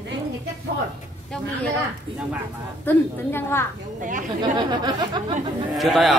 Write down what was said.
Tin yang vạ. Chưa tay à?